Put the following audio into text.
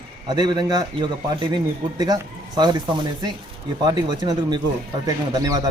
అదేవిధంగా ఈ యొక్క పార్టీని మీ పూర్తిగా సహకరిస్తామనేసి ఈ పార్టీకి వచ్చినందుకు మీకు ప్రత్యేకంగా ధన్యవాదాలు.